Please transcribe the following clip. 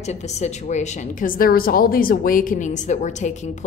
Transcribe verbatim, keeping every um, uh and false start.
The situation, because there was all these awakenings that were taking place.